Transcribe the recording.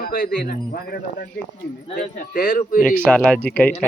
एक साला जी काही.